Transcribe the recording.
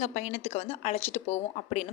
பயணத்துக்கு வந்து அழைச்சிட்டு போவோம் அப்படின்னு.